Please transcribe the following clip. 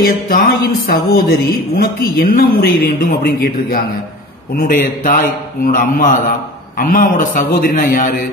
தாயின் சகோதரி உனக்கு என்ன முறை வேண்டும் அப்படின்னு கேட்டிருக்காங்க. உன்னுடைய தாய் உன்னோட அம்மா தான். அம்மாவோட சகோதரினா யாரு?